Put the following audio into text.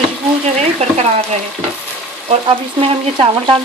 खुशबू जो है बरकरार रहे। और अब इसमें हम ये चावल डाल।